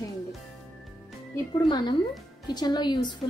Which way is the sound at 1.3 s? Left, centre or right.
Centre.